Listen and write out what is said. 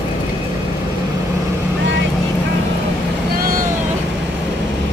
Bye, Nico. Go.